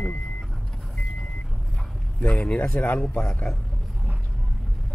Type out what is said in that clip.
De venir a hacer algo para acá.